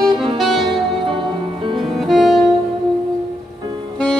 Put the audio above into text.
(no speech)